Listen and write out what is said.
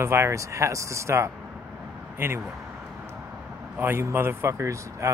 Virus has to stop anywhere. All you motherfuckers out.